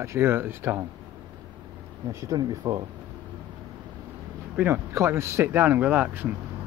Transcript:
Actually hurt this time. Yeah, she's done it before. But you know, you can't even sit down and relax and.